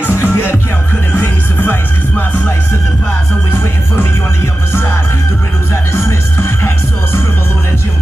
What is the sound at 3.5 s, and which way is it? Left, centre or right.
Music, left.